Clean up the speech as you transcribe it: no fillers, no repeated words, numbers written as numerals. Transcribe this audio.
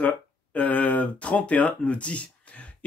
31 nous dit: